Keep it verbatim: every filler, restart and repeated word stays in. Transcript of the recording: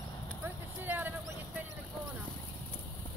Boot the shit out of it when you're turning the corner.